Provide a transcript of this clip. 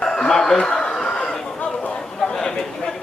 Mak e.